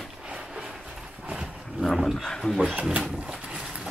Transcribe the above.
Нормально, больше не.